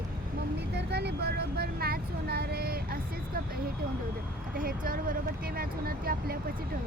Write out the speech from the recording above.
Mummy तर का नाही बरोबर मॅच होणार आहे असेच हे ठेवून ठेवते. आता ह्याच्यावर बरोबर ते मॅच होणार, ते आपल्यापाशी ठेवते.